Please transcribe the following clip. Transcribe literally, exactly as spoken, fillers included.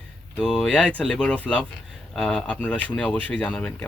তো yeah, it's a labour of love. আপনারা শুনে অবশ্যই জানাবেন কেমন।